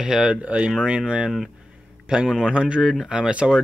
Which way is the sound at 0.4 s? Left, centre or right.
Right.